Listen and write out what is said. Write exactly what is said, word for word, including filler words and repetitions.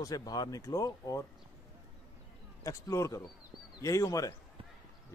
से बाहर निकलो और एक्सप्लोर करो, यही उम्र है।